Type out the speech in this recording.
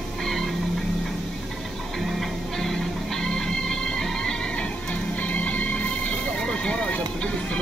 ارجع ورا شوية عشان تجيب.